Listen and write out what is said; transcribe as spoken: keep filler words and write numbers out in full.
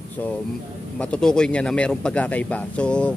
So matutukoy niya na merong pagkakaiba. So